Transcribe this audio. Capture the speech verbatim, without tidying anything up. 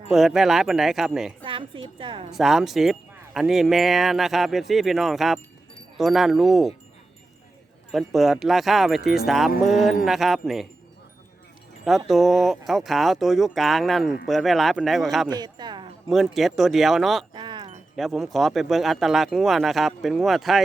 เปิดไว้หลายปานไหนครับนี่ สามสิบจ้า สามสิบอันนี้แม่นะครับ FC พี่น้องครับ ตัวนั่นลูกเพิ่นเปิดราคาไปที่สามหมื่นนะครับนี่ แล้วตัวขาวๆตัวอยุกลางนั่นเปิดไว้หลายปานไหนกว่าครับนี่ เจ็ดจ้า หมื่นเจ็ดตัวเดียวเนาะ จ้า เดี๋ยวผมขอไปเบิ่งอัตลักษณ์งัวนะครับ เป็นงัวไทย